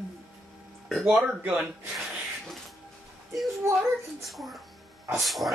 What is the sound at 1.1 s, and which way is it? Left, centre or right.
Speech, centre.